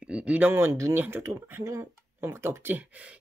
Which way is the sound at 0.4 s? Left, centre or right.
Right.